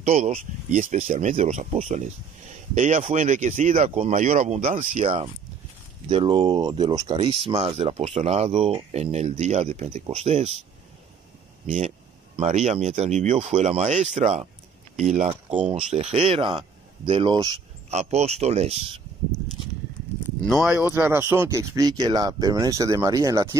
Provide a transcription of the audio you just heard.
Todos y especialmente de los apóstoles. Ella fue enriquecida con mayor abundancia de los carismas del apostolado en el día de Pentecostés. María, mientras vivió, fue la maestra y la consejera de los apóstoles. No hay otra razón que explique la permanencia de María en la tierra.